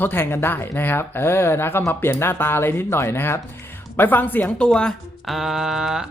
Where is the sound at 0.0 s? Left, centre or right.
Centre.